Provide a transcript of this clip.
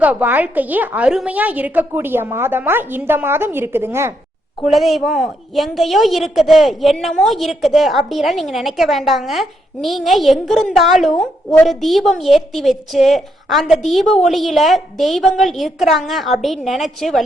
உங்க வாழ்க்கையே அருமையா இருக்கக்கூடிய மாதமா இந்த மாதம் இருக்குதுங்க. குலதெய்வம் எங்கேயோ இருக்குது, என்னமோ இருக்குது அப்படிலாம் நீங்க நினைக்க வேண்டாங்க. நீங்க எங்கிருந்தாலும் ஒரு தீபம் ஏத்தி வச்சு அந்த தீப ஒளியில தெய்வங்கள் இருக்கிறாங்க அப்படின்னு நினைச்சு.